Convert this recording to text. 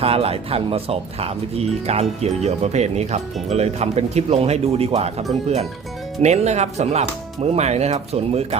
ค้าหลายท่านมาสอบถามวิธีการเกี่ยวเหยื่อประเภทนี้ครับผมก็เลยทำเป็นคลิปลงให้ดูดีกว่าครับเพื่อนๆเน้นนะครับสำหรับมือใหม่นะครับ ส่วนมือเก่า